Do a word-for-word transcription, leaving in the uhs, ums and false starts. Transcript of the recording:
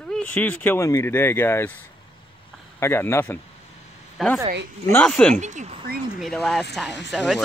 She's killing me today, guys. I got nothing. Nothing. That's all right. Nothing. I think you creamed me the last time, so it's